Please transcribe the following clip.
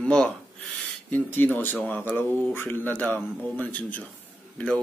Maw, in ti naw zawnga ka lo hrilna dam a um a ni chun chu mi lo